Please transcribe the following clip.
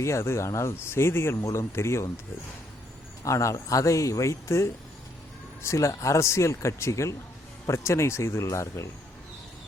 தெரியாது, ஆனால் செய்திகள் மூலம் தெரிய வந்தது. ஆனால் அதை வைத்து சில அரசியல் கட்சிகள் பிரச்சனை செய்துள்ளார்கள்.